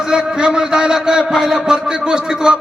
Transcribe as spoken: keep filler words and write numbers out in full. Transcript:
एक famous dialogue आहे, पहिल्या प्रत्येक गोष्टीत.